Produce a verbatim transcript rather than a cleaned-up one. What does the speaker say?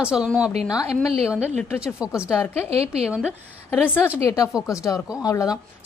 சொல்லணும் அப்படின்னா எம்எல்ஏ வந்து லிட்ரேச்சர் ஃபோக்கஸ்டாக இருக்குது, ஏபிஏ வந்து ரிசர்ச் டேட்டா ஃபோக்கஸ்டாக இருக்கும், அவ்வளோதான்.